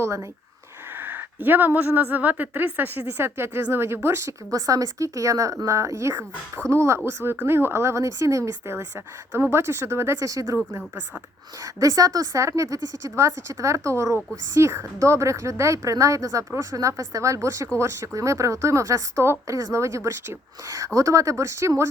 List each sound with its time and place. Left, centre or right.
0.0 s a woman's voice: right
0.9 s a woman's voice: right
4.5 s a woman's voice: right
11.6 s a woman's voice: right